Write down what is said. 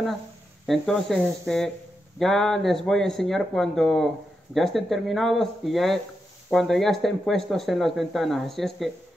Entonces, ya les voy a enseñar cuando ya estén terminados y ya cuando ya estén puestos en las ventanas. Así es que